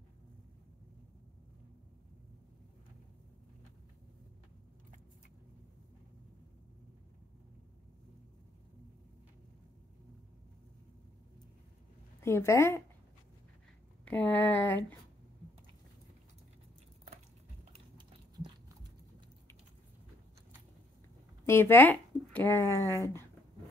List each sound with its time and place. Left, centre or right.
12.2 s speech: centre
14.0 s speech: centre
17.7 s typing: right
21.5 s speech: centre